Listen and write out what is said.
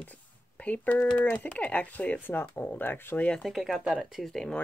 Paper. I think it's not old actually. I think I got that at Tuesday Morning.